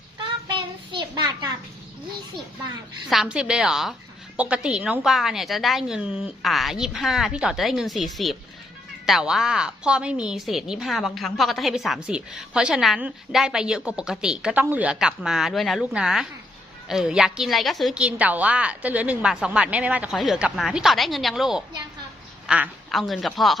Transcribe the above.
ก็เป็น10 บาทกับ20 บาทค่ะ 30เลยเหรอ ปกติน้องกวาเนี่ยจะได้เงิน25พี่ต่อจะได้เงิน40แต่ว่าพ่อไม่มีเศษ25บางครั้งพ่อก็จะให้ไป30เพราะฉะนั้นได้ไปเยอะกว่าปกติก็ต้องเหลือกลับมาด้วยนะลูกนะ เอออยากกินอะไรก็ซื้อกินแต่ว่าจะเหลือ1 บาท2 บาทแม่ไม่ว่าจะขอให้เหลือกลับมา พี่ต่อได้เงินยังลูก ยังครับ อ่ะเอาเงินกับพ่อ